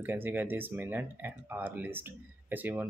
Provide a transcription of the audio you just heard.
You can see guys this minute and hour list. If you want.